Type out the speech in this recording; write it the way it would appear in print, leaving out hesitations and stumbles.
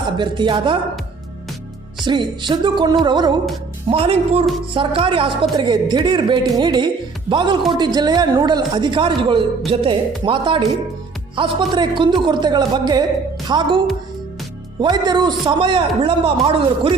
ಅಭ್ಯರ್ಥಿಯಾದ ಶ್ರೀ ಸಿದ್ದು ಕೊಣ್ಣೂರವರು ಮಹಾಲಿಂಗಪುರ್ ಸರ್ಕಾರಿ ಆಸ್ಪತ್ರೆಗೆ ದಿಢೀರ್ ಭೇಟಿ ನೀಡಿ ಬಾಗಲಕೋಟೆ ಜಿಲ್ಲೆಯ ನೋಡಲ್ ಅಧಿಕಾರಿಗಳ ಜೊತೆ ಮಾತಾಡಿ ಆಸ್ಪತ್ರೆ ಕುಂದುಕೊರತೆಗಳ ಬಗ್ಗೆ ಹಾಗೂ ವೈದ್ಯರು ಸಮಯ ವಿಳಂಬ ಮಾಡುವುದರ ಕುರಿತು.